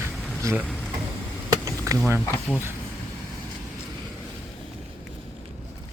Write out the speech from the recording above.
Вже відкриваємо капот.